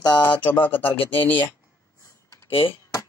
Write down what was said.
Kita coba ke targetnya ini ya. Oke.